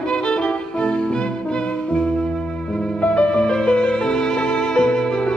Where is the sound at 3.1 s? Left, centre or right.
Left.